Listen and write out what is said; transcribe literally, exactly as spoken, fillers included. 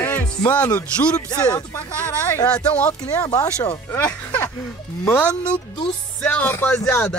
Mano, juro pra você. É alto pra caralho. É tão alto que nem abaixa, ó. Mano do céu, rapaziada.